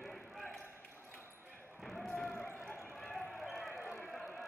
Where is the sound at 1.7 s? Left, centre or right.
Centre.